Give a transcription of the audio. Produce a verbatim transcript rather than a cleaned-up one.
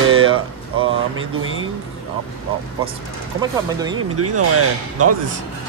É, amendoim. Como é que é amendoim? Amendoim não, é nozes?